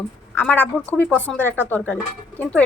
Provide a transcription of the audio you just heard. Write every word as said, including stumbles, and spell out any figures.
আমার আব্বুর খুবই পছন্দের একটা তরকারি, কিন্তু।